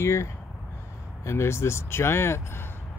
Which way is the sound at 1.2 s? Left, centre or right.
Left.